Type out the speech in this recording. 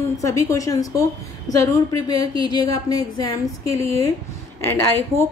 सभी क्वेश्चंस को ज़रूर प्रिपेयर कीजिएगा अपने एग्जाम्स के लिए। And I hope.